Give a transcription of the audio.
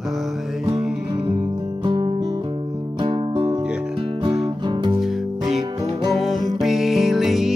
Yeah. People won't believe.